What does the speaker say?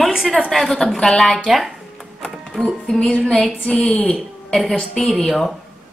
Μόλις είδα αυτά εδώ τα μπουκαλάκια που θυμίζουν έτσι εργαστήριο.